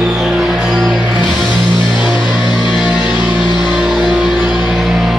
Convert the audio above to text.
(no speech)